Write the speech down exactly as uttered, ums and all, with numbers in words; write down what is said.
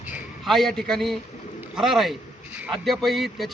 हा या ठिकाणी फरार आहे. अद्यापही त्याची.